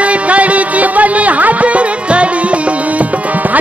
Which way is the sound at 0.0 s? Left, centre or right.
Right.